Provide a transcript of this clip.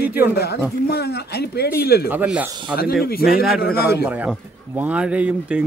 അത് ചുമ്മാ അതിന് പേടിയില്ലല്ലോ. അതല്ല, അതിന്റെ മെയിനായിട്ടൊരു ഘടകം പറയാം. വാഴയും തെങ്ങും.